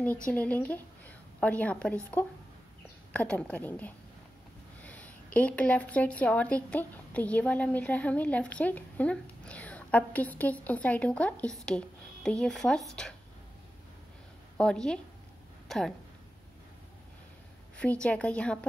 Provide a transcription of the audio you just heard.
नीचे ले लेंगे और यहाँ पर इसको ख़त्म करेंगे। एक लेफ्ट साइड से और देखते हैं तो ये वाला मिल रहा है हमें लेफ्ट साइड, है ना। अब किसके साइड होगा, इसके, तो ये फर्स्ट और ये थर्ड, फिर जाएगा यहाँ पर।